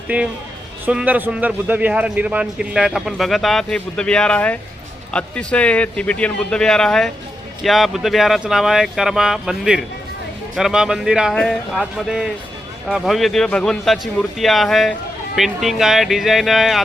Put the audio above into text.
सुंदर सुंदर बुद्धविहार निर्माण केलेले आहेत. आपण बघत आहात, हे बुद्धविहार आहे. अतिशय हे तिबेटियन बुद्धविहार आहे. या बुद्धविहाराचं नाव आहे कर्मा मंदिर. कर्मा मंदिर आहे. आतमध्ये भव्य दिव्य भगवंताची मूर्ती आहे, पेंटिंग आहे, डिझाईन आहे.